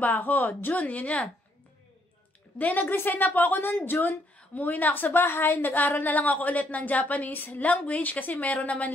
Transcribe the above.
Trabaho. June, yun yan. Then, nag-resign na po ako noong June. Umuwi na ako sa bahay. Nag-aral na lang ako ulit ng Japanese language kasi meron naman.